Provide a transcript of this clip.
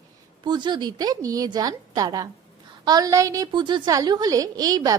পুজো দিতে নিয়ে যান তারা। অনলাইনে পুজো চালু হলে এই।